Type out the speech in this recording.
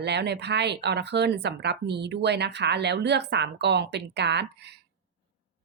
แล้วในไพ่ Oracle สำรับนี้ด้วยนะคะ แล้วเลือก 3 กองเป็นการ์ด